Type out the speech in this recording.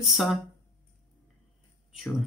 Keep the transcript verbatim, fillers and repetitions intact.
Чё?